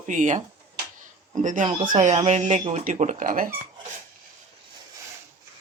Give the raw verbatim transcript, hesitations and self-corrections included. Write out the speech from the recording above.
ചെയ്യാം. എന്നിട്ട് നമുക്ക് സോയാബീനിലേക്ക് ഊറ്റി കൊടുക്കാവേ.